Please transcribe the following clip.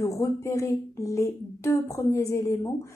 De repérer les deux premiers éléments.